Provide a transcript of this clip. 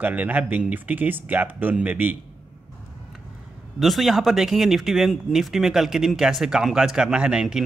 कर लेना है बैंक निफ्टी के इस गैप डाउन में भी। दोस्तों यहाँ पर देखेंगे निफ्टी में कल के दिन कैसे कामकाज करना है। 19